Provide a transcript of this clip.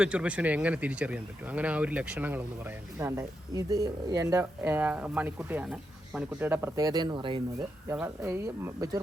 വെച്ചൂർ പശുവിനെ എങ്ങനെ തിരിച്ചറിയാൻ പറ്റും? അങ്ങനെ ആ ഒരു ലക്ഷണങ്ങളൊന്ന് പറയാൻ. ഇതാണ്ട് ഇത് എന്റെ മണിക്കുട്ടിയാണ്. മണിക്കുട്ടിയുടെ പ്രത്യേകത എന്ന് പറയുന്നത് ഈ വെച്ചൂർ.